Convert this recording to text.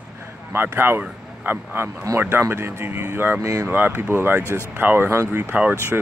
My power. I'm more dominant than you, you know what I mean? A lot of people are like just power hungry, power trip.